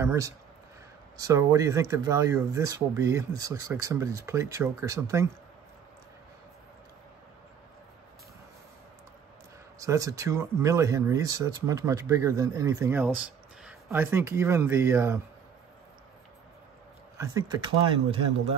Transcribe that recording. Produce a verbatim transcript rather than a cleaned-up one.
Timers. So what do you think the value of this will be? This looks like somebody's plate choke or something. So that's a two millihenries. So that's much, much bigger than anything else. I think even the, uh, I think the Klein would handle that.